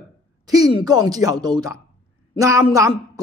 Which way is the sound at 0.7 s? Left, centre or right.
Centre.